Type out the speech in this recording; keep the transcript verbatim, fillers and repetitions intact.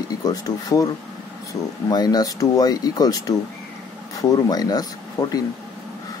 Equals to four. So minus two y equals to four minus fourteen.